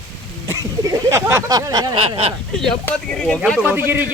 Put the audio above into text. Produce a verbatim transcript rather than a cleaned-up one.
ಎಪ್ಪತ್ತು ಗಿರಿ.